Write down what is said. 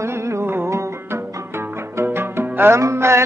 أما.